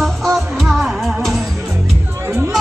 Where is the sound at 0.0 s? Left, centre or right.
Centre.